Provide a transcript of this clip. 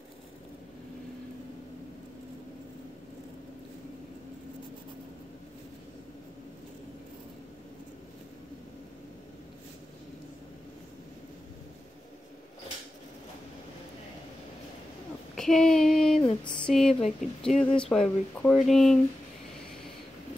Okay, let's see if I could do this while recording.